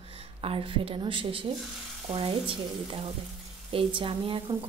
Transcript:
আর ফেটানোর শেষে কড়াইয়ে ছেড়ে দিতে হবে। এই যে আমি এখন।